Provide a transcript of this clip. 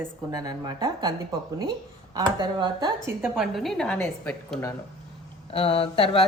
వేసుకున్నాను అనమాట కందిపప్పుని. ఆ తర్వాత చింతపండుని నానేసి పెట్టుకున్నాను. తర్వాత.